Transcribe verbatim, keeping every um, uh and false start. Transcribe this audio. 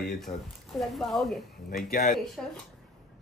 ये था। लगवाओगे? नहीं, क्या है? फेशियल।